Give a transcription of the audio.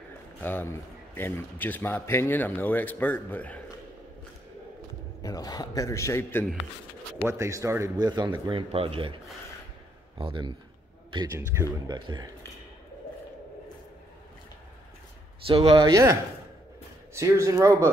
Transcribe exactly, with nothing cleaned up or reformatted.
Um, and just my opinion, I'm no expert, but in a lot better shape than what they started with on the Grimp project. All them pigeons cooing back there. So, uh, yeah, Sears and Roebuck.